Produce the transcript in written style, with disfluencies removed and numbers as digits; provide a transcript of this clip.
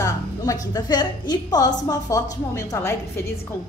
Numa quinta-feira e posta uma foto de um momento alegre, feliz e